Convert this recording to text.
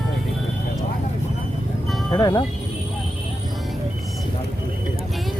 এটাই না?